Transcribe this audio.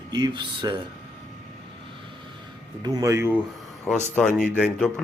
І все. Думаю, останній день.